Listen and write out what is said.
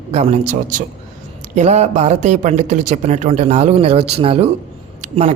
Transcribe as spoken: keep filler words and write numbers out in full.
గమనించవచ్చు. ఇలా భారతీయ పండితులు చెప్పినటువంటి నాలుగు నిర్వచనాలు మన.